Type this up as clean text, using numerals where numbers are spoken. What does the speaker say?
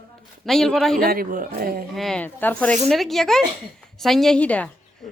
Nile বড়া হিডা। হ্যাঁ, তারপরে এগুনের কি কয় সাইয়া হিডা।